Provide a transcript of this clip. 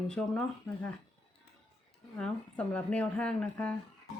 ผู้ชมเนาะนะคะ เอาสำหรับแนวทางนะคะ